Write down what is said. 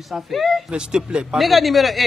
Sanfɛ. Mais s'il te plaît, pardon. Ne ka numéro.